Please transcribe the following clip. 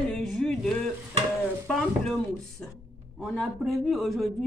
Le jus de pamplemousse. On a prévu aujourd'hui.